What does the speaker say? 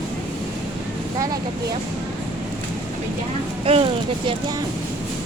ได้อะไรกระเจี๊ยบ ไปย่าง เออกระเจี๊ยบย่าง